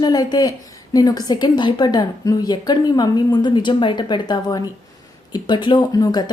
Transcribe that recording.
అయితే నేను ఒక సెకండ్ భయపడ్డాను, నువ్వు ఎక్కడ మీ మమ్మీ ముందు నిజం బయట పెడతావో అని. ఇప్పట్లో నువ్వు గత